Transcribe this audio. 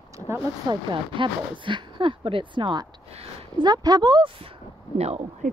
That looks like pebbles, but it's not. Is that pebbles? No.